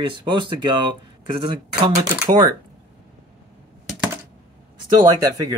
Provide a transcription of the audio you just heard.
Is supposed to go because it doesn't come with the port. Still like that figure.